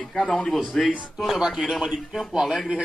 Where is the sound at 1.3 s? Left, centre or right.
Centre.